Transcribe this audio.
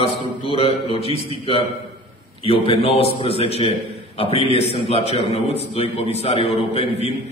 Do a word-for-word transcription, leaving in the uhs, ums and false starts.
Infrastructură, logistică. Eu pe nouăsprezece aprilie sunt la Cernăuți, doi comisari europeni vin.